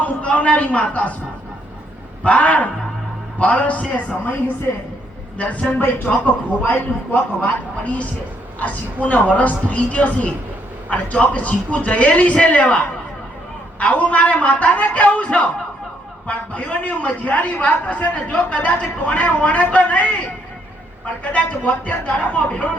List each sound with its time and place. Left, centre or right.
0.0 s a man's voice: left
2.2 s a man's voice: left